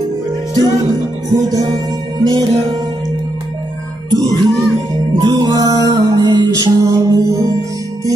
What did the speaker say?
तू खुदा मेरा, तू ही दुआ में शामिल।